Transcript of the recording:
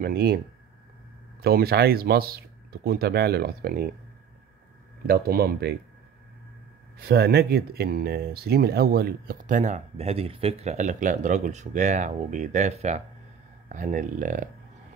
العثمانيين، هو مش عايز مصر تكون تابعة للعثمانيين، ده طومان باي. فنجد ان سليم الأول اقتنع بهذه الفكرة، قال لك لا ده رجل شجاع وبيدافع عن.